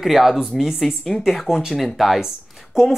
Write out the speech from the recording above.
Criados os mísseis intercontinentais, como